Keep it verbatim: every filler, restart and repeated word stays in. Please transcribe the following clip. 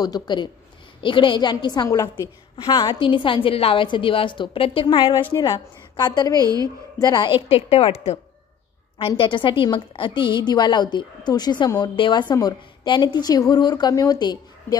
कौतुक करेल. इकडे जानकी सांगू लागते, हा तिन्ही सांजेला लावायचा दिवा असतो. प्रत्येक माहेरवासनीला कातरवेळी जरा एकटं एकटं वाटतं आणि त्याच्यासाठी मग ती दिवा लावते तुळशीसमोर, देवासमोर. त्याने तिची हुरहुर कमी होते. देव.